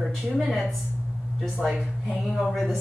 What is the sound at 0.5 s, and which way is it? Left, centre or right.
Speech, centre.